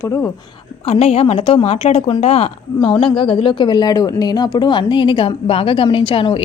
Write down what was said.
అప్పుడు అన్నయ్య మనతో మాట్లాడకుండా మౌనంగా గదిలోకి వెళ్ళాడు. నేను అప్పుడు అన్నయ్యని బాగా గమనించాను.